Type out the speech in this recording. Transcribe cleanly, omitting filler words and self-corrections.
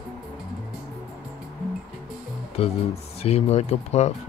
Doesn't seem like a platform.